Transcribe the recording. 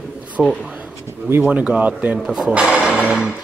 We want to go out there and perform.